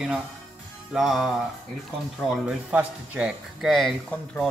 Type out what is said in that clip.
Il controllo, il fast jack, che è il controllo.